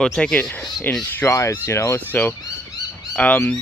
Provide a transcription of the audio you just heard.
We'll take it in its strides, you know. So,